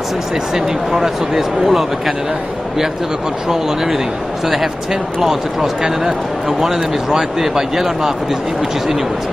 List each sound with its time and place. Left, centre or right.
0.6 s speech: centre
3.4 s speech: centre
5.2 s speech: centre